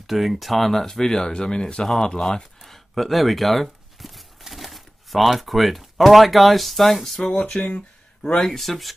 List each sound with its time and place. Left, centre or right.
0.0 s speech: centre; by 1.9 s left
2.6 s speech: centre
7.6 s speech: left
8.5 s speech: centre